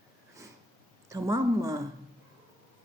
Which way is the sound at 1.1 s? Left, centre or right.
Centre.